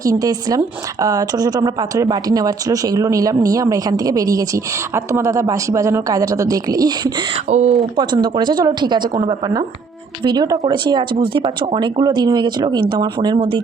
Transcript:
কিনতে এসেছিলাম। ছোটো ছোটো আমরা পাথরের বাটি নেওয়ার ছিল, সেগুলো নিলাম, নিয়ে আমরা এখান থেকে বেরিয়ে গেছি। আর তোমার দাদা বাঁশি বাজানোর কায়দাটা তো দেখলেই, ও পছন্দ করেছে। চলো ঠিক আছে, কোনো ব্যাপার না। ভিডিওটা করেছি আজ, বুঝতেই পারছো অনেকগুলো দিন হয়ে গেছিলো, কিন্তু আমার ফোনের মধ্যেই।